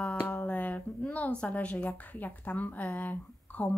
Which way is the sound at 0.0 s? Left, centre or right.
Centre.